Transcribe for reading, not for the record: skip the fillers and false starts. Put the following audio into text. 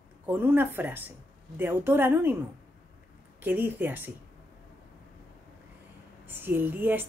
Con una frase de autor anónimo que dice así: si el día es